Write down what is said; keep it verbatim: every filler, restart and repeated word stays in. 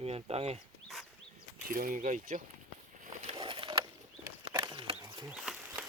보시면 땅에 지렁이가 있죠? 이렇게.